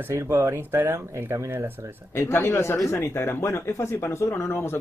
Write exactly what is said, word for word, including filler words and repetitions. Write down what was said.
Seguir por Instagram, El Camino de la Cerveza. El Camino de la Cerveza en Instagram. Bueno, es fácil para nosotros, no nos vamos a